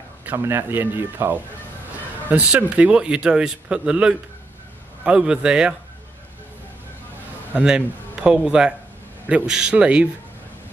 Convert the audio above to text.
Coming out the end of your pole. And simply what you do is put the loop over there and then pull that little sleeve.